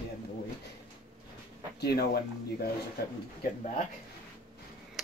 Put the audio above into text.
The end of the week. Do you know when you guys are getting back?